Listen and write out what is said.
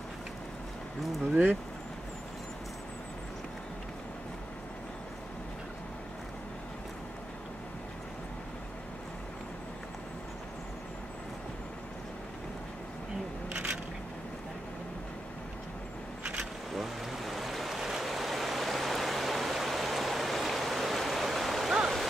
No, no.